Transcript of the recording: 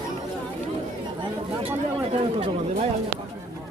না পারলে আমার।